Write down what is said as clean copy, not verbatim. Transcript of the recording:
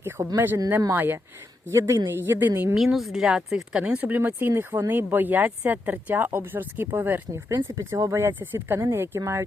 Обмежень немає. Єдиний мінус для цих тканин сублімаційних: вони бояться тертя об жорсткі поверхні. В принципі, цього бояться всі тканини, які мають.